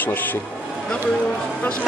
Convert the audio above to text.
No, proszę.